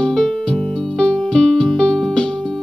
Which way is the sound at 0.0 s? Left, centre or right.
Centre.